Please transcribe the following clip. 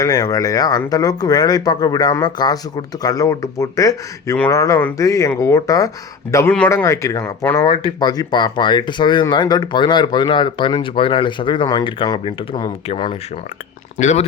என் வேலையை அந்த அளவுக்கு வேலை பார்க்க விடாமல் காசு கொடுத்து கள்ள ஓட்டு போட்டு இவங்களால வந்து எங்கள் ஓட்டை டபுள் மடங்கு ஆக்கியிருக்காங்க. போன வாட்டி 8% தான், இந்த வாட்டி 16, 16, 15, 14% வாங்கியிருக்காங்க அப்படின்றது ரொம்ப முக்கியமான விஷயமா இருக்குது. இதை பற்றி.